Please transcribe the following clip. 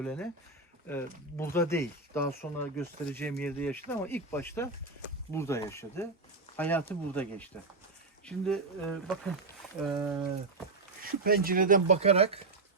Öleni burada değil. Daha sonra göstereceğim yerde yaşadı ama ilk başta burada yaşadı. Hayatı burada geçti. Şimdi bakın, şu pencereden bakarak.